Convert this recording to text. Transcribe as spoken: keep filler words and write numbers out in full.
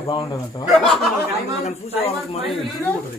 బాగుంటుంది. చూసే వాళ్ళకి మరి.